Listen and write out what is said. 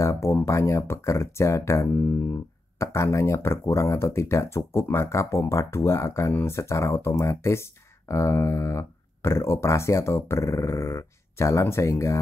Pompanya bekerja dan tekanannya berkurang atau tidak cukup, maka pompa 2 akan secara otomatis beroperasi atau berjalan sehingga